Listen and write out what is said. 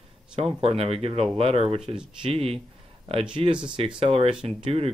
So important that we give it a letter, which is g. G is just the acceleration due to